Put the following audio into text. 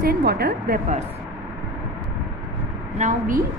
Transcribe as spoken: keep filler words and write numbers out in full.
And water vapors. Now B.